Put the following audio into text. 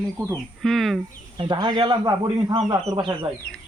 কুটুম। হুম। আমি ঢাকা গেলাম, যা বোর্ডিং থাম, যা তোর বাসায় যাই।